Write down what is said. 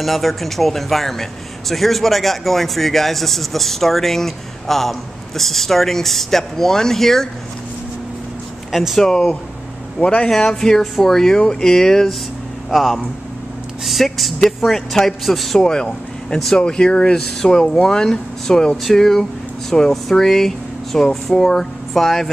Another controlled environment. So here's what I got going for you guys. This is starting step one here. And so what I have here for you is 6 different types of soil. And so here is soil 1, soil 2, soil 3, soil 4, 5,